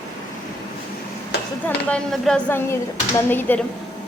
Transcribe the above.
Zaten dayım da birazdan gelir. Ben de giderim.